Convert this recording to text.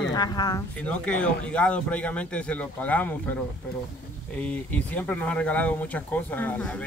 Ajá. Sino que obligado prácticamente se lo pagamos, pero y siempre nos ha regalado muchas cosas.